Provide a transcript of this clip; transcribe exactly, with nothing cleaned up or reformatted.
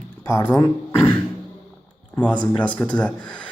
Pardon. Boğazım biraz kötü de.